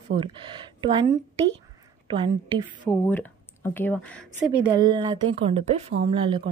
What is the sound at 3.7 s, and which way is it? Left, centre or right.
Speech, centre.